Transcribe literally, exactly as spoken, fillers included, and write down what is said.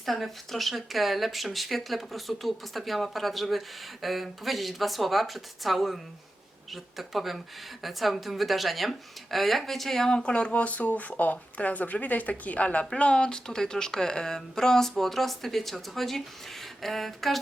Stanę w troszeczkę lepszym świetle, po prostu tu postawiłam aparat, żeby e, powiedzieć dwa słowa przed całym, że tak powiem, e, całym tym wydarzeniem. E, Jak wiecie, ja mam kolor włosów, o, teraz dobrze widać, taki a la blond, tutaj troszkę e, brąz, bo odrosty, wiecie, o co chodzi. E, W każdym